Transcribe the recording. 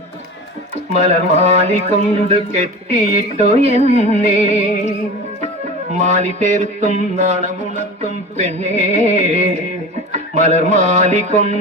മലർമാലി കൊണ്ട് കെട്ടിയിട്ടു എന്നെ, മാലി തീർത്തും നാണമുണർത്തും പെണ്ണേ, മലർമാലി കൊണ്ട്.